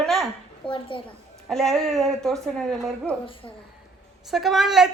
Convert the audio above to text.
ಅಲ್ಲಿ ಯಾರು ಇದ್ದಾರೆ ತೋರ್ಸೋಣ ಎಲ್ಲರಿಗೂ. So come on.